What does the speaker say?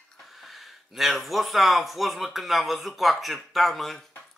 Nervos am fost, mă, când am văzut că o acceptat, mă.